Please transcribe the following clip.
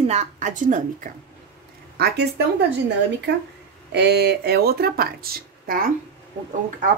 A dinâmica. A questão da dinâmica é outra parte, tá? A